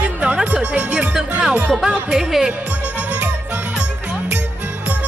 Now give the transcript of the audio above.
Nhưng nó đã trở thành niềm tự hào của bao thế hệ.